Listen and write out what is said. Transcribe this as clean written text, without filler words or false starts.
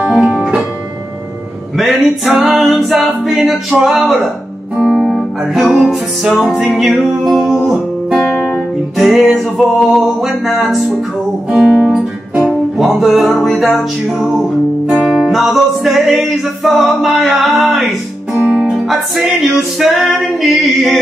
Many times I've been a traveler, I look for something new. In days of old when nights were cold, wandered without you. Now those days I thought my eyes, I'd seen you standing near.